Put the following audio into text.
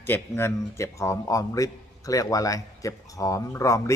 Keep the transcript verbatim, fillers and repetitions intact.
เก็บเงินเก็บหอมออมริบเขาเรียกว่าอะไรเก็บหอมรอมริบ